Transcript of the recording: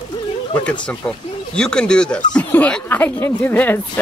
Wicked simple. You can do this. Yeah, I can do this.